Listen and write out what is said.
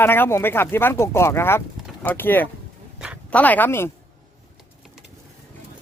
นะครับผมไปขับที่บ้านกกอกนะครับ โอเค เท่าไหร่ครับนี่